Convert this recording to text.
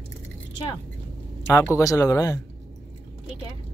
अच्छा। आपको कैसा लग रहा है? ठीक है।